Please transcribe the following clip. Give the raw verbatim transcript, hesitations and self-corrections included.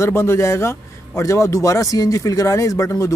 बंद हो जाएगा। और जब आप दोबारा C N G fill करा लें, इस बटन को।